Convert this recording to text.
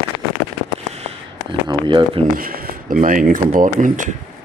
And now we open the main compartment.